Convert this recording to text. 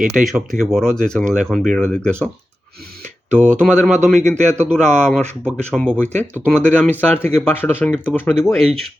এটাই সব থেকে বড় যে চ্যানেল এখন ভিডিওটা দেখতেছো। তো তোমাদের মাধ্যমে কিন্তু এত দূর আমার সম্পর্কে সম্ভব হইছে। তো তোমাদের আমি 4 থেকে 500টা সংক্ষিপ্ত প্রশ্ন দিব। এই।